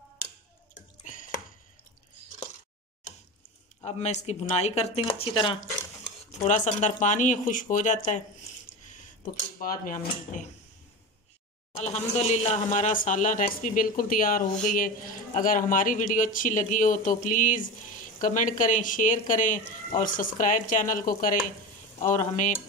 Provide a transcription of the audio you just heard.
अब मैं इसकी भुनाई करती हूँ अच्छी तरह। थोड़ा सा अंदर पानी है, खुश्क हो जाता है, तो फिर बाद में हम मिलते हैं। अल्हम्दुलिल्लाह हमारा सालन रेसिपी बिल्कुल तैयार हो गई है। अगर हमारी वीडियो अच्छी लगी हो तो प्लीज़ कमेंट करें, शेयर करें और सब्सक्राइब चैनल को करें और हमें।